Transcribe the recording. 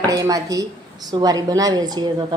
આપણે એમાંથી સુવારી બનાવીએ છીએ તો.